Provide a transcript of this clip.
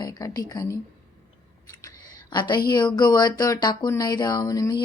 एका ठिकाणी. आता ही गवत टाकून नाही द्यावा म्हणून मी.